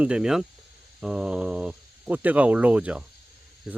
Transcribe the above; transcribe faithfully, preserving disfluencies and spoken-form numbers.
되면 어, 꽃대가 올라오죠. 그래서